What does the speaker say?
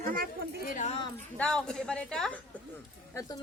দাও এবার এটা। তুমি।